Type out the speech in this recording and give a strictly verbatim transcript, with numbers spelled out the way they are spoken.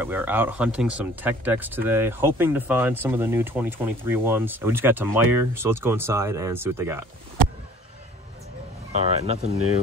We are out hunting some Tech Decks today, hoping to find some of the new twenty twenty-three ones. And we just got to Meijer, so let's go inside and see what they got. All right, nothing new.